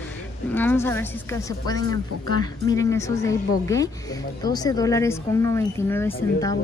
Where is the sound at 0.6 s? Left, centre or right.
Centre.